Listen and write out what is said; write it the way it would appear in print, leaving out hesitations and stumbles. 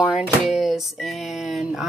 Oranges and